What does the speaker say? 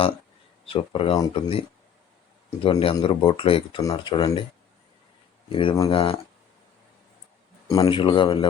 సూపర్గా ఉంటుంది. ఇదిగోండి, అందరూ బోట్లో ఎక్కుతున్నారు చూడండి. ఈ విధముగా మనుషులుగా వెళ్ళే.